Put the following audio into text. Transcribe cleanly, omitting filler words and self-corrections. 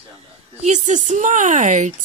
You're so smart.